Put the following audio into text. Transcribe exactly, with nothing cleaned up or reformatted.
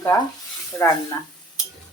রান্না।